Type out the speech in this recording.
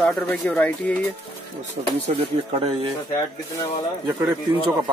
60 रुपए की वैरायटी है ये। और सर नीचे देखिए कड़े, ये कड़े 300 का।